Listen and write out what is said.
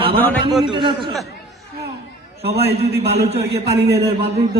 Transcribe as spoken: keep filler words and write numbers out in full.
আবার পানি নিতে যাচ্ছ? সবাই যদি বালুচর গিয়ে পানি নিয়ে যায়, বালুচর।